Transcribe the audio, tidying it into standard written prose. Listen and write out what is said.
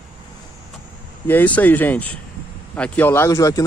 E é isso aí, gente. Aqui é o Lago Joaquina.